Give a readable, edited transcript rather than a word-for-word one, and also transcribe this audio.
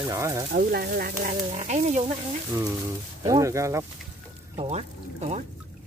Nhỏ hả? Ừ, là ấy nó vô nó ăn á. Ừ. Đúng không? Cá lóc. Ủa? Ủa?